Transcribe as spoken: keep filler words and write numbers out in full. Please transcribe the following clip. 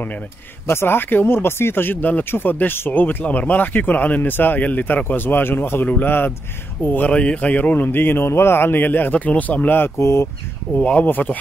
يعني. بس رح احكي أمور بسيطة جدا لتشوفوا قديش صعوبة الأمر. ما رح احكيكم عن النساء يلي تركوا أزواجهم وأخذوا الأولاد وغيروا لهم دينهم، ولا عن يلي أخذت له نص املاكه وعوفته.